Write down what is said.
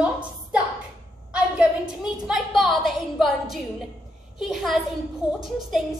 Not stuck. I'm going to meet my father in Rundoon. He has important things